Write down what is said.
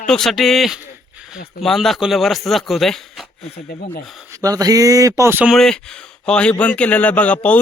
टोकसाठी मान दाखवलं, रस्ता दाखवत आहे. सध्या बंद आहे. पण आता ही पावसामुळे हो हे बंद केलेलं आहे बघा पाऊस.